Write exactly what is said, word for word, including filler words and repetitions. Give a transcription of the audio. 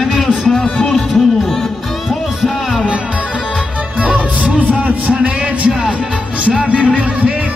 Miroslava Furtulu, pozdrav od Suzavca Neđa za biblioteku.